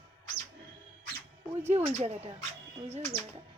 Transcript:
ওই যে ওই জায়গাটা, ওই যে ওই জায়গাটা।